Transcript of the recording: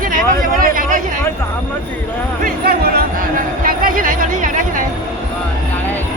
ที่ไหนบ้างอยากได้ที่ไหน 103 104 105 เฮ้ยได้หมดเลยอยากได้ที่ไหนตอนนี้อยากได้ที่ไหน ก็อยากได้